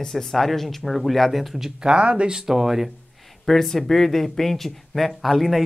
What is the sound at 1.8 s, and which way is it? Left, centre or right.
Speech, centre.